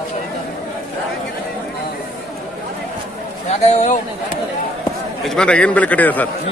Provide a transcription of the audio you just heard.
ಯಜಮಾನ್ರ, ಏನ್ ಬೆಲೆ ಕಟ್ಟಿದೆ ಸರ್?